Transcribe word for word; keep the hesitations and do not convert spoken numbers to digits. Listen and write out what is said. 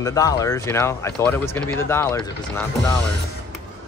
The dollars, you know. I thought it was gonna be the dollars. It was not the dollars.